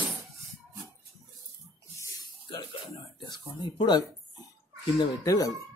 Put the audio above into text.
ఇక్కడ పెట్టేసుకోండి. ఇప్పుడు అవి కింద పెట్టేవి అవి.